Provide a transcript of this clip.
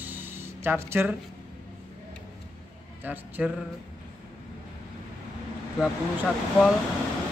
Charger 21 volt.